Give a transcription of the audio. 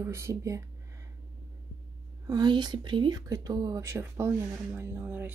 Его себе. А если прививкой, то вообще вполне нормально он растет.